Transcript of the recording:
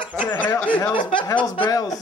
Hell's Bells.